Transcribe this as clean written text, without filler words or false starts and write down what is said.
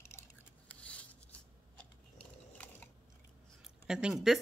I think this